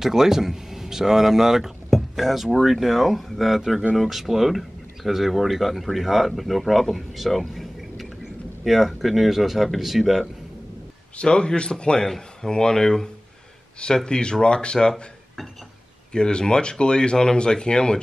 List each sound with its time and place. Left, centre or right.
0.0 s speech: centre
11.1 s speech: left
16.1 s speech: left